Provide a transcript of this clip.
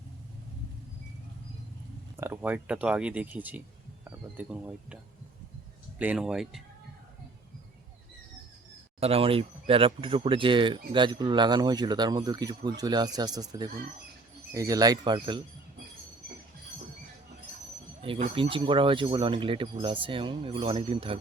আর হোয়াইটটা তো আগেই দেখিয়েছি, তারপর দেখুন হোয়াইটটা, প্লেন হোয়াইট। আর আমার এই প্যারাপুটের উপরে যে গাছগুলো লাগানো হয়েছিল তার মধ্যেও কিছু ফুল চলে আসছে আস্তে আস্তে। দেখুন এই যে লাইট পার্পেল, এগুলো পিঞ্চিং করা হয়েছে বলে অনেক লেটে ফুল আসছে এবং এগুলো অনেক দিন থাকবে।